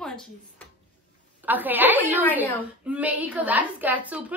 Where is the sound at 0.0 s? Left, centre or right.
Centre.